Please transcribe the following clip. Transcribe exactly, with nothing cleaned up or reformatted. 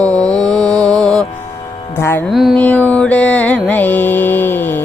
ధన్యుడనై.